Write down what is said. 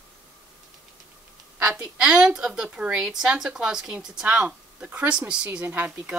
At the end of the parade, Santa Claus came to town. The Christmas season had begun.